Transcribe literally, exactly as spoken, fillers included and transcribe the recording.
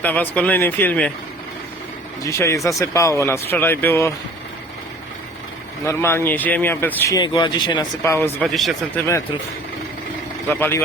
Witam was w kolejnym filmie. Dzisiaj zasypało nas. Wczoraj było normalnie ziemia bez śniegu, a dzisiaj nasypało z dwadzieścia centymetrów. Zapaliła.